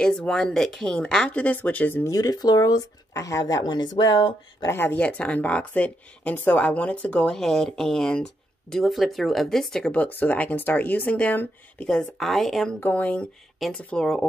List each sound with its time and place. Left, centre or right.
0.0 s speech: centre
2.0 s speech: left
4.6 s speech: left
4.9 s speech: centre
7.3 s speech: centre
9.9 s speech: left
11.9 s speech: centre
12.8 s speech: centre
13.6 s speech: centre